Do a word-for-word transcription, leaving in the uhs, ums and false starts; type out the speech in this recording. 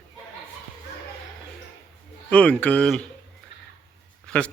O uncle, first.